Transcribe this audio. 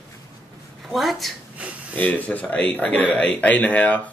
What? Yeah, it's just an 8. I get it an 8, 8.5.